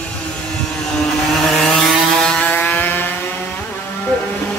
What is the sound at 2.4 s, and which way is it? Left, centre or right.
Chainsaw, centre.